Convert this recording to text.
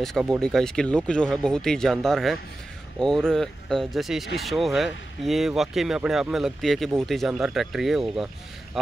इसका बॉडी का, इसकी लुक जो है बहुत ही जानदार है। और जैसे इसकी शो है, ये वाकई में अपने आप में लगती है कि बहुत ही जानदार ट्रैक्टर ये होगा।